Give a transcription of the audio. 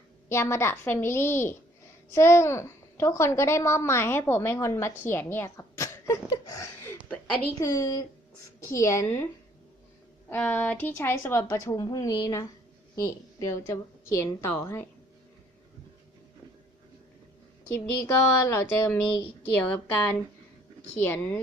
ยามาดะแฟมิลี่ ซึ่งทุกคนก็ได้มอบหมายให้ผมเป็นคนมาเขียนเนี่ยครับ อันนี้คือเขียนที่ใช้สำหรับประชุมพรุ่งนี้นะ นี่เดี๋ยวจะเขียนต่อให้ คลิปนี้ก็เราจะมีเกี่ยวกับการเขียน